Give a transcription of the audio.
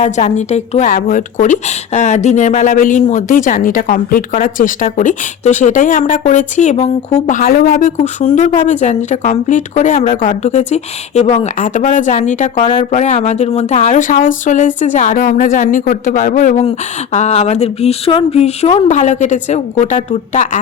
জার্নিটা একটু অ্যাভয়েড করি, দিনের বেলা বেলির মধ্যেই জার্নিটা কমপ্লিট করার চেষ্টা করি। তো সেটাই আমরা করেছি এবং খুব ভালোভাবে খুব সুন্দরভাবে জার্নিটা কমপ্লিট করে আমরা ঘর ঢুকেছি। এবং এত বড় জার্নিটা করার পরে আমাদের মধ্যে আরও সাহস চলে এসেছে যে আরও আমরা জার্নি করতে পারবো এবং আমাদের ভীষণ ভীষণ ভালো কেটেছে গোটা ট্যুরটা।